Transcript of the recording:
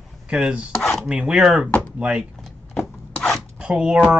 Because, I mean, we are, like, poor.